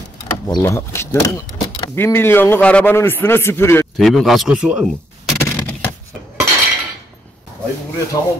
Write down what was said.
Vallahi kilitlendi mi? 1 milyonluk arabanın üstüne süpürüyor. Teybin kaskosu var mı? Ay bu buraya tam oldu.